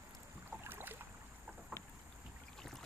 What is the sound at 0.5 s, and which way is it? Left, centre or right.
Boat, right.